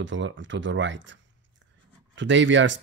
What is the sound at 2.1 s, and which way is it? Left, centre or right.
Speech, right.